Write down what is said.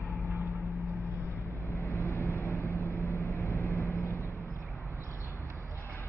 (no speech)